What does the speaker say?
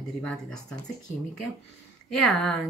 derivanti da sostanze chimiche, e ha